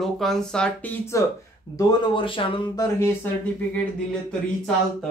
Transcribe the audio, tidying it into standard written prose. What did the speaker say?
लोकांसाठीच 2 वर्षानंतर हे सर्टिफिकेट दिले तरी चालतं.